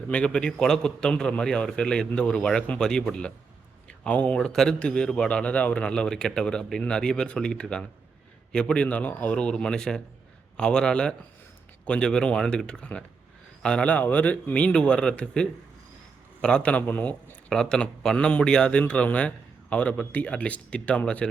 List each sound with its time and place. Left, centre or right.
0.1 s a man's voice: centre
3.8 s a sound: centre
4.4 s a man's voice: centre
17.5 s a man's voice: centre